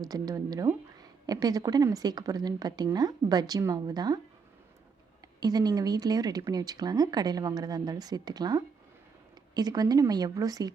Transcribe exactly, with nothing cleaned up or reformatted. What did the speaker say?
உதிர்ந்து வந்துடும். இப்போ இது கூட நம்ம சேர்க்க போகிறதுன்னு பார்த்திங்கன்னா பஜ்ஜி மாவு தான். இதை நீங்கள் வீட்லேயும் ரெடி பண்ணி வச்சுக்கலாங்க, கடையில் வாங்குறதா இருந்தாலும் சேர்த்துக்கலாம். இதுக்கு வந்து நம்ம எவ்வளோ சே